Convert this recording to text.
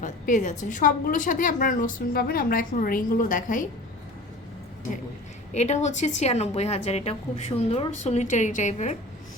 পেয়ে যাচ্ছেন। সবগুলোর সাথে আপনারা নোজপিন পাবেন। আমরা এখন রিংগুলো দেখাই। এটা হচ্ছে 96,000। এটা খুব সুন্দর সলিটারি টাইপের।